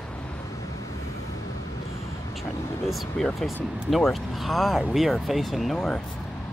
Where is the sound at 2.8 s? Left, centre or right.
Centre.